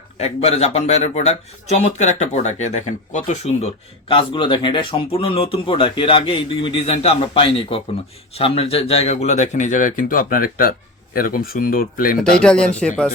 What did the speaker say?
একবারে জাপান বাইরের প্রোডাক্ট, চমৎকার একটা প্রোডাক্ট। এ দেখেন কত সুন্দর কাজগুলো দেখেন, এটা সম্পূর্ণ নতুন প্রোডাক্ট। এর আগে এই ডিজাইনটা আমরা পাইনি কখনো। সামনের যে জায়গাগুলো দেখেন, এই জায়গায় কিন্তু আপনার একটা এরকম সুন্দর প্লেন এটা ইটালিয়ান শেপ।